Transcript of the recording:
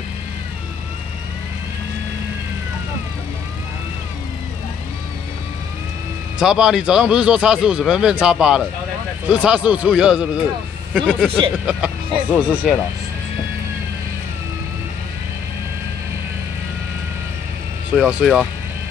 X8，你早上不是说X15怎么变X8了？是X15除以2是不是？ 15是线。哦，15是线了。睡啊睡啊。